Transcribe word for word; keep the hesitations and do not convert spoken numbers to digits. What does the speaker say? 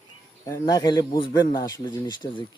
না খাইলে বুঝবেন না আসলে জিনিসটা যে।